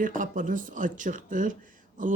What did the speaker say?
Kapınız açıktır.